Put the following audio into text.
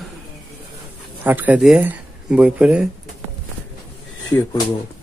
আটকা দিয়ে বই পড়ে শুয়ে পড়বো।